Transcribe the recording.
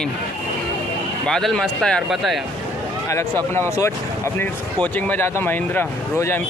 बादल मस्त है यार, पता है अलग से अपना सोच, अपनी कोचिंग में जाता महिंद्रा रोज।